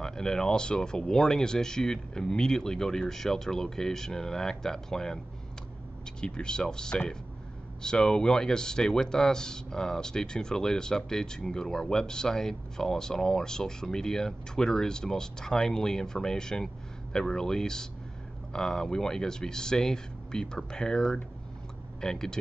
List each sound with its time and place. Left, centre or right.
0.0 s speech: centre
6.2 s speech: left